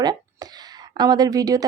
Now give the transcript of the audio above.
আমাদের ভিডিওতে।